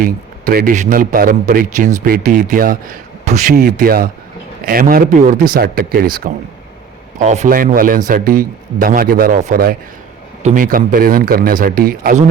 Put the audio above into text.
Traditional पारंपरिक चिंचपेटी इत्या, ठुशी इत्या, MRPवरती 60% discount. ऑफलाईनवाल्यांसाठी धमाकेदार ऑफर आहे. तुम्ही कंपॅरिझन करण्यासाठी अजून.